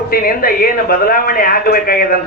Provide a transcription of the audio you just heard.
ಹುಟ್ಟಿನಿಂದ ಏನು ಬದಲಾವಣೆ ಆಗಬೇಕಾಗ್ಯದ.